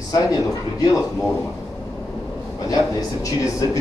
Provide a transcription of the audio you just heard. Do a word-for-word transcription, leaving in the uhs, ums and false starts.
Написание, но в пределах нормы. Понятно? Если через запятую.